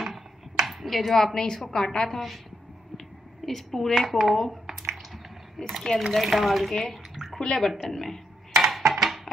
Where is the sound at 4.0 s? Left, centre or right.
Centre.